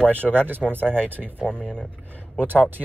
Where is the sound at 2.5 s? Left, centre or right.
Right.